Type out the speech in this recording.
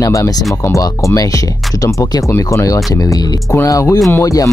Ambaye amesema kwamba wakomeshe, tutampokea kwa mikono yote miwili. Kuna huyu mmoja.